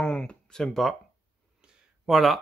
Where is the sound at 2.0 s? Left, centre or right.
Centre.